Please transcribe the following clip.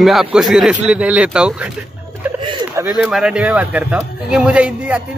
मैं आपको सीरियसली नहीं लेता हूँ। अभी मैं मराठी में बात करता हूँ क्योंकि मुझे हिंदी आती।